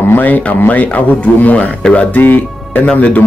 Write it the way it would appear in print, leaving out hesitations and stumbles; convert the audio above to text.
Aman aman ahodoɔ mu a Awurade nam ne dom.